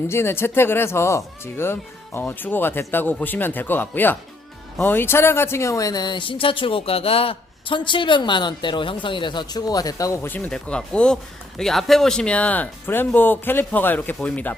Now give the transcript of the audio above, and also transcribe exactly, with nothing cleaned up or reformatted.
엔진을 채택을 해서 지금 어, 출고가 됐다고 보시면 될 것 같고요. 어, 이 차량 같은 경우에는 신차 출고가가 천칠백만 원대로 형성이 돼서 출고가 됐다고 보시면 될 것 같고, 여기 앞에 보시면 브렘보 캘리퍼가 이렇게 보입니다.